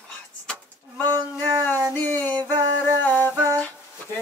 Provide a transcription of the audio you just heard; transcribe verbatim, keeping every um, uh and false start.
멍하니 바라봐.